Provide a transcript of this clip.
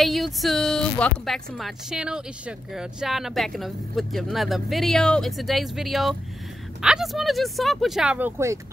Hey YouTube, welcome back to my channel. It's your girl John. I'm back with another video. In today's video, I just want to just talk with y'all real quick.